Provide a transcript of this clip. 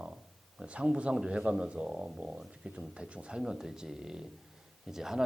상부상조 해가면서 뭐 이렇게 좀 대충 살면 되지. 이제 하나.